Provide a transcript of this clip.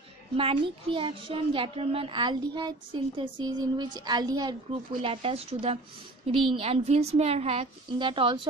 Manic reaction, Gattermann aldehyde synthesis, in which aldehyde group will attach to the ring, and Vilsmeier-Hack, in that also